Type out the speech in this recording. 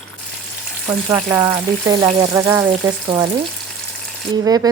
కొంచెం అట్లా deep fry లాగా ఎర్రగా వేపేసుకోవాలి. ఈ వేపే.